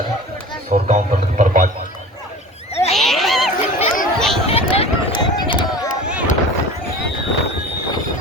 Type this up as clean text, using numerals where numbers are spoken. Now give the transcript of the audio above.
ಸೋರ್ಗಾಂವ್ ತಂಡದ ಪರವಾಗಿ.